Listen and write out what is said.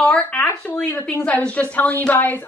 Are actually the things I was just telling you guys.